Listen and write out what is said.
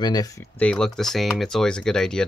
Even if they look the same, it's always a good idea.